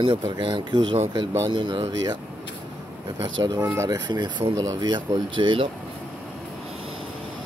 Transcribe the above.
Perché hanno chiuso anche il bagno nella via e perciò devo andare fino in fondo alla via col gelo.